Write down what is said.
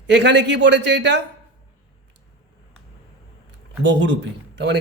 এখানে কি পড়েছে? এটা বহুরূপী, তার মানে।